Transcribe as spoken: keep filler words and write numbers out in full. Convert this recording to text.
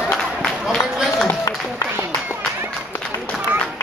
Congratulations.